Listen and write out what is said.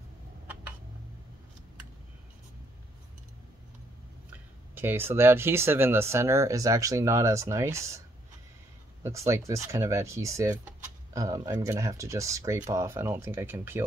Okay, so the adhesive in the center is actually not as nice. Looks like this kind of adhesive I'm gonna have to just scrape off. I don't think I can peel.